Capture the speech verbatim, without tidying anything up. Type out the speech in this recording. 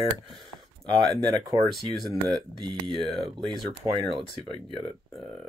Uh, and then, of course, using the, the uh, laser pointer. Let's see if I can get it. Uh,